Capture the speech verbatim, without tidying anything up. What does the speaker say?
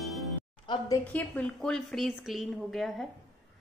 अब देखिए बिल्कुल फ्रीज क्लीन हो गया है।